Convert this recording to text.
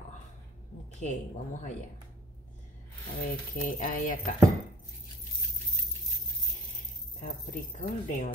Ok, vamos allá. A ver qué hay acá. Capricornio.